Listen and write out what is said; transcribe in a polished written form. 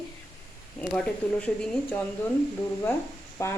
ঘটে তুলসী দিনই চন্দন, দূর্বা, পান।